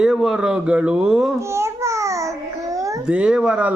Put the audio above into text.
ದೇವರುಗಳು ದೇವರ.